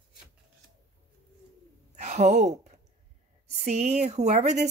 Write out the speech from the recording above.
Hope. See, whoever this